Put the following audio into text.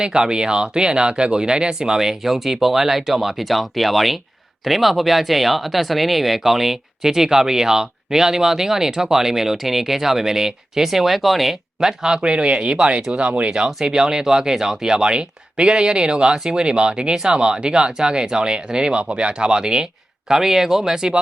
ဂါဘရီယယ်ဟာသူ့ရဲ့အနာဂတ်ကို United ဆီမှာပဲယုံကြည်ပုံအပ်လိုက်တော့မှာဖြစ်ကြောင်းသိရပါတယ်။သတင်းမှာဖော်ပြချက်အရအသက်14နှစ်အရွယ်ကောင်းလင်းဂျေဂျေဂါဘရီယယ်ဟာနွေရာသီမှာအသင်းကနေထွက်ခွာလိမ့်မယ်လို့ထင်နေခဲ့ကြပေမဲ့လည်းဂျေဆင်ဝဲကောနဲ့မတ်ဟာဂရေးတို့ရဲ့အရေးပါတဲ့စူးစမ်းမှုတွေကြောင့်စိတ်ပြောင်းလဲသွားခဲ့ကြောင်းသိရပါတယ်။ပြီးခဲ့တဲ့ရက်တွေတုန်းကအစည်းအဝေးတွေမှာဒီကိစ္စမှာအဓိကအကျခဲ့ကြောင်းလည်းသတင်းတွေမှာဖော်ပြထားပါသေးတယ်။ဂါဘရီယယ်ကိုမက်ဆီပေါ